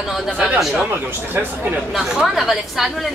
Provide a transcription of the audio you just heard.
בסדר, אני לא אומר, גם שתיכן שחקניות. נכון, אבל הפסדנו.